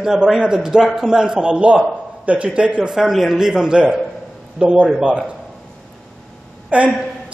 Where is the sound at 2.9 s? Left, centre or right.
Centre.